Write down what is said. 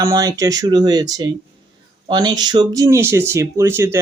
অনেকটা শুরু হয়েছে। অনেক সবজি নিয়ে এসেছি পরিচিত।